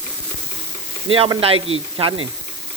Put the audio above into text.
นี่เอาบันไดกี่ชั้นนี่?